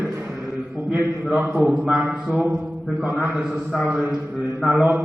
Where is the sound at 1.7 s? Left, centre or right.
Centre.